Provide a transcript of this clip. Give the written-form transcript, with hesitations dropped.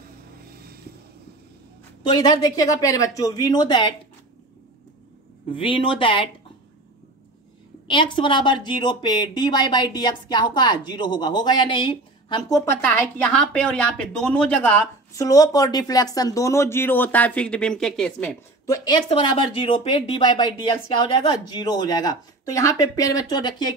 तो इधर देखिएगा प्यारे बच्चों, we know that x बराबर 0 पे dy by dx क्या होगा, 0 होगा, होगा या नहीं? हमको पता है कि यहाँ पे और यहाँ पे दोनों जगह स्लोप और डिफ्लेक्शन दोनों 0 होता है फिक्स्ड बीम के केस में। तो x बराबर 0 पे dy by dx क्या हो जाएगा, 0 हो जाएगा। तो यहाँ पे प्यारे बच्चों देखिए।